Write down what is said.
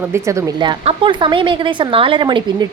ശ്രദ്ധിച്ചതുമില്ല. അപ്പോൾ സമയം ഏകദേശം 4:30 മണി പിന്നിട്ട്.